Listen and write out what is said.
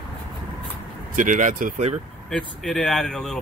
Did it add to the flavor? It added a little.